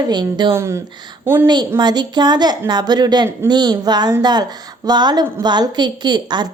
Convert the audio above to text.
வேண்டும். உன்னை மதிக்காத நபருடன் நீ வாழ்ந்தால் வாழும் வாழ்க்கைக்கு.